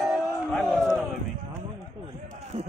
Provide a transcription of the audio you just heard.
काय वर्ष आलोय मी.